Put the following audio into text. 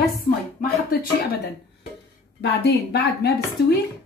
بس مي، ما حطيت شيء ابدا. بعدين بعد ما بستوي.